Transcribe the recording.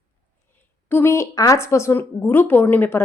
तुम्ही आजपासून गुरुपौर्णिमेपर्यंत.